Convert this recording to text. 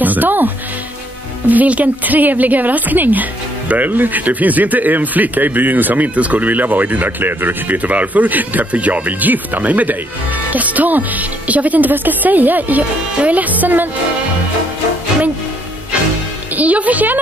Gaston, vilken trevlig överraskning. Belle, det finns inte en flicka i byn som inte skulle vilja vara i dina kläder. Vet du varför? Därför jag vill gifta mig med dig. Gaston, jag vet inte vad jag ska säga. Jag är ledsen, men jag förtjänar